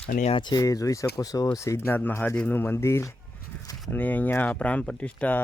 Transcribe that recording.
અને આ છે, જોઈ શકો છો, સિદ્ધનાથ મહાદેવનું મંદિર. અને અહીંયા પ્રાણ પ્રતિષ્ઠા.